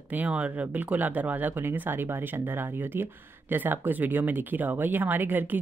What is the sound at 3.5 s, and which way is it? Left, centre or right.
Speech, right.